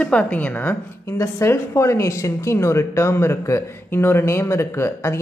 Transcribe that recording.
பார்த்தீங்கன்னா இந்த செல்ஃப் பாலினேஷனுக்கு இன்னொரு டேர்ம் இருக்குது, இன்னொரு நேம் இருக்குது. அது.